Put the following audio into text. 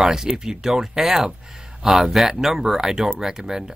If you don't have that number, I don't recommend.